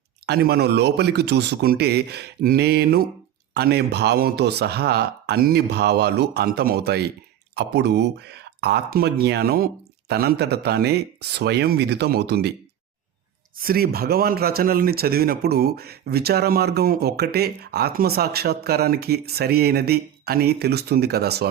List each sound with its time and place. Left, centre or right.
0.3 s speech: right
13.6 s speech: right